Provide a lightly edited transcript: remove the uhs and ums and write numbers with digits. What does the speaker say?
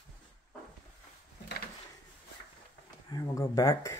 And we'll go back.